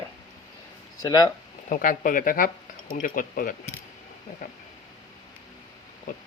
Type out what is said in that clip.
เสร็จแล้วทำการเปิดนะครับ ผมจะกดเปิด นะครับ กด